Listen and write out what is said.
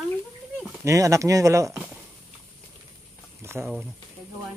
Eh, anak niyo wala. Baka oh. Gagawa.